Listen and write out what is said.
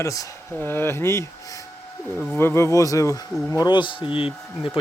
Гній, вивозив у мороз і не.